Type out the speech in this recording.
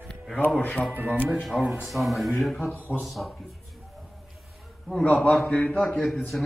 Եղավ որ շաբթվան մեջ 123 հատ խոզ սատկեցուցին։ Ընկա պարտքերի տակ, էդ։